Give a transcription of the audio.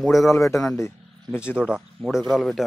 3 ఎకరాలు పెట్టానండి మిర్చి తోట, 3 ఎకరాలు పెట్టాను.